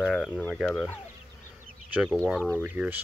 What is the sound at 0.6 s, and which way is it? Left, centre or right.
Speech, centre.